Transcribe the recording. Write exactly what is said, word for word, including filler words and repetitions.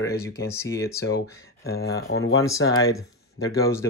As you can see it. So uh, on one side there goes the